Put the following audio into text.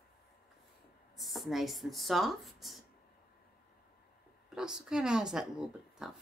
It's nice and soft, but also kind of has that little bit of tough.